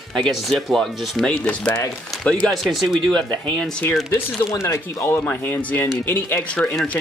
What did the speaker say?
I guess Ziploc just made this bag. But you guys can see we do have the hands here. This is the one that I keep all of my hands in. Any extra interchangeable